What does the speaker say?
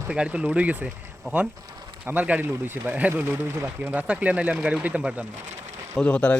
গাড়ি তো লোড হয়ে গেছে, এখন আমার গাড়ি লোড হয়েছে, লোড হয়েছে বাকি। এখন রাস্তা ক্লিয়ার নাইলে আমি গাড়ি উঠাইতাম পারতাম না। ও দেখো তারা।